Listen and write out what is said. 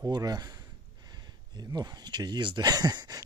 Оре, ну, чи їзде.